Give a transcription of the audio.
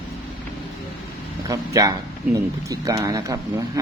นะครับจาก1พฤศจิกานะครับ